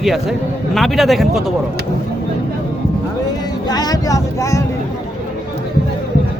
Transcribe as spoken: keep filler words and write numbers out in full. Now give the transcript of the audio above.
আছে। নাভিটা দেখেন কত বড়।